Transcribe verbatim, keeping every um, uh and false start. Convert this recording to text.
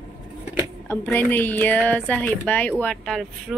ओमफ्राय नैयो जाहैबाय वाटारप्रुफ।